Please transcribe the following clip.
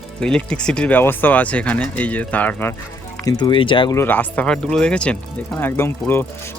তো ইলেকট্রিসিটির ব্যবস্থাও আছে এখানে, এই যে তার ফার। কিন্তু এই জায়গাগুলো রাস্তাঘাটগুলো দেখেছেন, এখানে একদম পুরো।